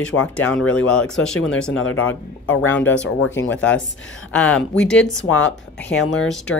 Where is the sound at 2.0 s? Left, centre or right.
Centre.